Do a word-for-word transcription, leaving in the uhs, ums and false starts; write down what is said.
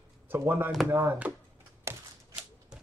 To one ninety-nine.